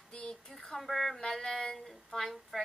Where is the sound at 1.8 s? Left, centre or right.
Centre.